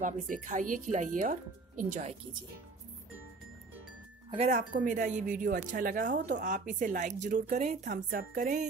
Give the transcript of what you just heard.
आप इसे खाइए, खिलाइए और एंजॉय कीजिए। अगर आपको मेरा ये वीडियो अच्छा लगा हो तो आप इसे लाइक ज़रूर करें, थम्स अप करें।